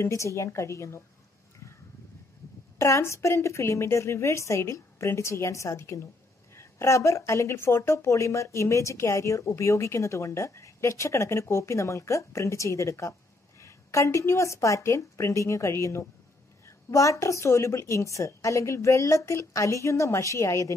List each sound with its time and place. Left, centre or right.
0.0 s speech: left
1.6 s a sound: left
2.8 s speech: left